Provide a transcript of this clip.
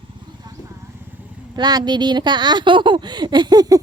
ลากดีๆนะคะ อ้าว